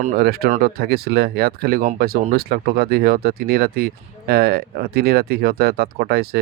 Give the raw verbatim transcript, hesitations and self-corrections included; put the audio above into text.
ৰেষ্টুৰেণ্টত থাকিছিলে। ইয়াত খালি গম পাইছে ঊনৈছ লাখ টকা দি সিহঁতে তিনি ৰাতি তিনি ৰাতি সিহঁতে তাত কটাইছে।